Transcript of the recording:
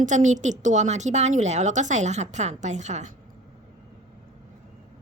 จะมีติดตัวมาที่บ้านอยู่แล้ว แล้วก็ใส่รหัสผ่านไปค่ะ